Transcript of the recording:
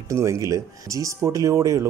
കിട്ടുന്നുവെങ്കിൽ G സ്പോട്ടിലൂടെയുള്ള.